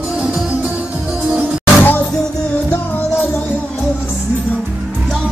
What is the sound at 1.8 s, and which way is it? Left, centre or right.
Music, left.